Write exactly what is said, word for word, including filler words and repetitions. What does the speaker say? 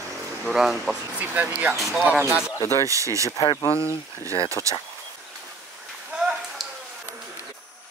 노란 버스. 사람이 여덟 시 이십팔 분 이제 도착.